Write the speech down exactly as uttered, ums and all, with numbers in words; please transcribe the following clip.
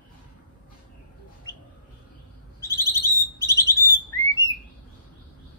(no speech)